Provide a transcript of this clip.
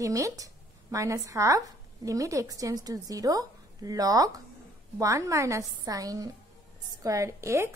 Limit minus half limit x tends to 0 log 1 minus sine square x।